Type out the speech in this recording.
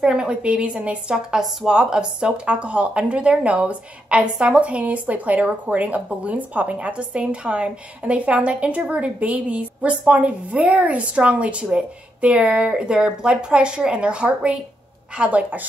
Experiment with babies, and they stuck a swab of soaked alcohol under their nose and simultaneously played a recording of balloons popping at the same time, and they found that introverted babies responded very strongly to it. Their blood pressure and their heart rate had like a